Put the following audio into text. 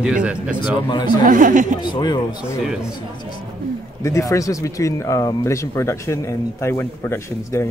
As well. 马来西亚所有东西其实。 The differences between Malaysian production and Taiwan production, is there?